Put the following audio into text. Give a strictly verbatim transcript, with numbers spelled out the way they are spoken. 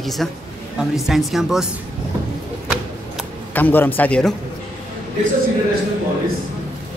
छ अमृत signs campus. काम गरौँ साथीहरू। Nexus International College.